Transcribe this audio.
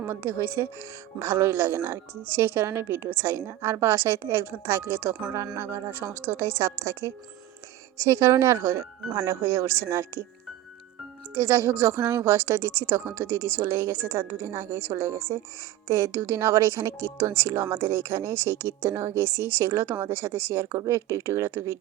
মধ্যে হয়েছে, ভালোই লাগে না আর কি। সেই কারণে ভিডিও ছাড়ি না। আর বাসায় একজন থাকলে তখন রান্না বাড়া সমস্তটাই চাপ থাকে, সেই কারণে আর মানে হয়ে উঠছে না আর কি। তো যাই হোক, যখন আমি ভয়েসটা দিচ্ছি তখন তো দিদি চলেই গেছে, তার দুদিন আগেই চলে গেছে। তো দুদিন আবার এখানে কীর্তন ছিল আমাদের এখানে, সেই কীর্তনেও গেছি, সেগুলো তোমাদের সাথে শেয়ার করবো একটু একটু করে। তো ভিডিও।